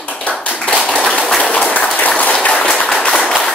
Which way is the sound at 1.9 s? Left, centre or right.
Left.